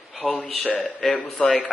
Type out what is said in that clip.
Holy shit. It was like